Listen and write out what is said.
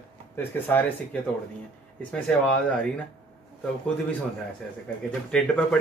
तो इसके सारे सिक्के तोड़ दिए। इसमें से आवाज़ आ रही ना, तो अब खुद भी सुन रहा है ऐसे ऐसे करके। जब टेंट पे पड़ी।